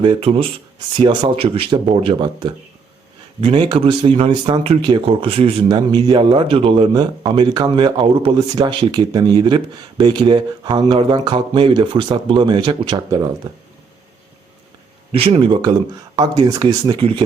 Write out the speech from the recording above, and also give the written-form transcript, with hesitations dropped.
Ve Tunus siyasal çöküşte borca battı. Güney Kıbrıs ve Yunanistan Türkiye korkusu yüzünden milyarlarca dolarını Amerikan ve Avrupalı silah şirketlerine yedirip belki de hangardan kalkmaya bile fırsat bulamayacak uçaklar aldı. Düşünün bir bakalım, Akdeniz kıyısındaki ülkeler.